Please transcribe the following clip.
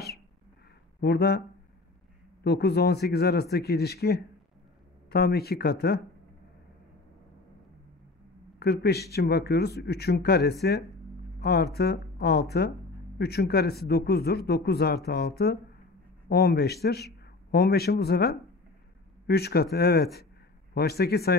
Burada 9 ile 18 arasındaki ilişki tam 2 katı. 45 için bakıyoruz. 3'ün karesi artı 6. 3'ün karesi 9'dur. 9 artı 6 15'tir. 15'in bu sefer 3 katı. Evet. Baştaki sayı.